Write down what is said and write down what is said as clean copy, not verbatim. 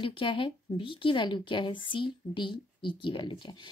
क्या है, बी की वैल्यू क्या है, सी, डी, ई की वैल्यू क्या है।